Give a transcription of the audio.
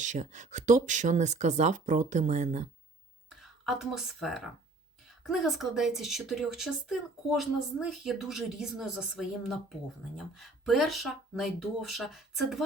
Хто б що не сказав проти мене. Атмосфера. Книга складається з чотирьох частин, кожна з них є дуже різною за своїм наповненням. Перша, найдовша, це два.